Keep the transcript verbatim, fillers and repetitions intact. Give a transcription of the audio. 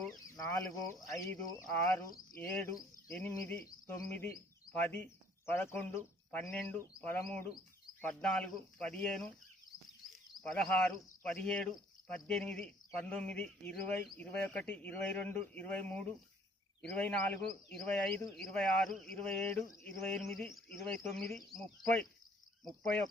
నాలుగు, ఐదు, ఆరు, ఏడు, ఎనిమిది, తొమ్మిది, పది, పదకొండు, పన్నెండు, పదమూడు, పద్నాలుగు, పదిహేను, పదహారు, పదిహేడు, పద్దెనిమిది, పంతొమ్మిది, ఇరవై, ఇరవై ఒకటి, ఇరవై రెండు, ఇరవై మూడు, ఇరవై నాలుగు, ఇరవై ఐదు, ఇరవై ఆరు, ఇరవై ఏడు, ఇరవై ఎనిమిది, ఇరవై తొమ్మిది, ముప్పై, ముప్పై.